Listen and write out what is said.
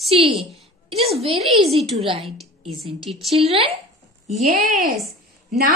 See, it is very easy to write, isn't it, children? Yes. Now.